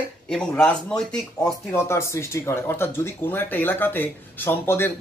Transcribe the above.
এবং রাজনৈতিক অস্থিরতার সৃষ্টি করে। অর্থাৎ যদি কোনো একটা এলাকাতে সম্পদের